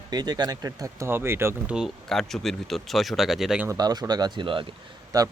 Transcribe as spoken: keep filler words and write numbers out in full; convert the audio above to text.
পেজে কানেক্টেড থাকতে হবে। এটাও কিন্তু কারচুপির ভিতর ছয়শো টাকা, যেটা কিন্তু বারোশো টাকা ছিল আগে। তারপর।